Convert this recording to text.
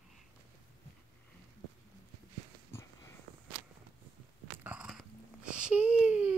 Shoo.